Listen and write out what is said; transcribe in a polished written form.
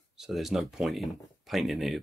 So there's no point in painting it.